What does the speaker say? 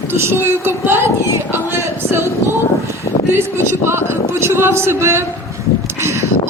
Душою компанії, але все одно десь почував себе.